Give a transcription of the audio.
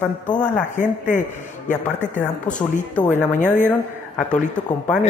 Toda la gente. Y aparte te dan pozolito. En la mañana dieron atolito con pan.